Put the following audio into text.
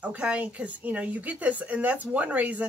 Okay? Because, you know, you get this, and that's one reason.